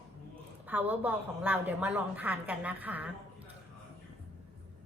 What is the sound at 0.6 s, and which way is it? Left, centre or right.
A woman's voice, centre.